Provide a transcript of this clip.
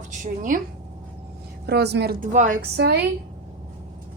Копчені. Розмір 2XL.